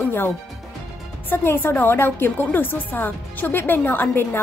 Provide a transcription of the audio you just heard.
Nhau. Rất nhanh sau đó đao kiếm cũng được rút ra, chưa biết bên nào ăn bên nào.